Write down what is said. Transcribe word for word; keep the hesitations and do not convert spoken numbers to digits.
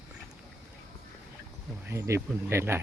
ขอให้ได้บุญหลายๆ